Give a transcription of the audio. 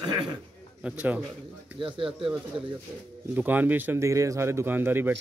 अच्छा। जैसे आते हैं वैसे चले जाते हैं। दुकान भी इस टाइम दिख रही है, सारे दुकानदार ही बैठे।